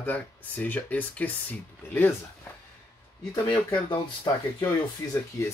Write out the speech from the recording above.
seja esquecido, beleza? E também eu quero dar um destaque aqui, ó, eu fiz aqui.